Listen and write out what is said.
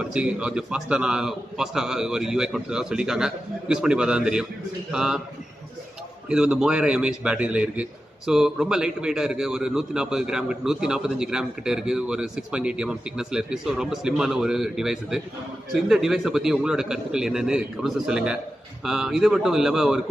வச்சு கொஞ்சம் ஃபாஸ்ட்டாக ஒரு யூஐ கொடுத்ததாக சொல்லியிருக்காங்க. யூஸ் பண்ணி பார்த்தா தான் தெரியும். இது வந்து 3000 mAh battery இதில் இருக்குது. ஸோ ரொம்ப லைட் வெயிட்டாக இருக்குது. ஒரு 140 கிராம் கிட்ட, 145 கிராம் கிட்ட இருக்குது. ஒரு 6.8 mm திக்னஸில் இருக்குது. ஸோ ரொம்ப ஸ்லிம்மான ஒரு டிவைஸ் இது. ஸோ இந்த டிவைஸை பற்றி உங்களோட கருத்துக்கள் என்னென்னு கமெண்ட்ஸை சொல்லுங்கள். இது மட்டும் இல்லாமல் ஒரு